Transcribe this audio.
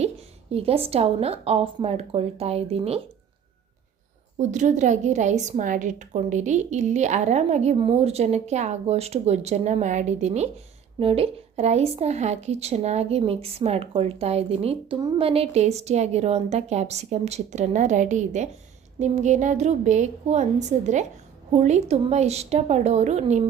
ಈಗ ಸ್ಟವ್ನ ಆಫ್ ಮಾಡ್ಕೊಳ್ತಾ ಇದ್ದೀನಿ. ಉದ್ರುದ್ರಾಗಿ ರೈಸ್ ಮಾಡಿಟ್ಕೊಂಡಿರಿ. ಇಲ್ಲಿ ಆರಾಮಾಗಿ 3 ಜನಕ್ಕೆ ಆಗುವಷ್ಟು ಗೊಜ್ಜನ್ನು ಮಾಡಿದ್ದೀನಿ. ನೋಡಿ, ರೈಸ್ನ ಹಾಕಿ ಚೆನ್ನಾಗಿ ಮಿಕ್ಸ್ ಮಾಡ್ಕೊಳ್ತಾ ಇದ್ದೀನಿ. ತುಂಬಾ ಟೇಸ್ಟಿಯಾಗಿರುವಂಥ ಕ್ಯಾಪ್ಸಿಕಮ್ ಚಿತ್ರಾನ್ನ ರೆಡಿ ಇದೆ. ನಿಮಗೇನಾದರೂ ಬೇಕು ಅನಿಸಿದ್ರೆ, ಹುಳಿ ತುಂಬ ಇಷ್ಟಪಡೋರು.